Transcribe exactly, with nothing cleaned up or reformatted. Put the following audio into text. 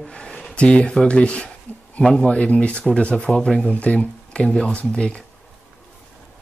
die wirklich manchmal eben nichts Gutes hervorbringt, und dem gehen wir aus dem Weg.